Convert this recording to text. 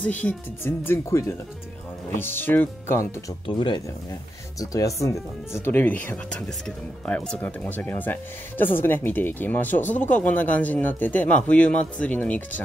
邪ひいて全然声出なくて、1週間とちょっとぐらいだよね。ずっと休んでたんで、ずっとレビューできなかったんですけども、はい、遅くなって申し訳ありません。じゃあ早速ね、見ていきましょう。外僕はこんな感じになってて、まあ、冬祭りのミクちゃん。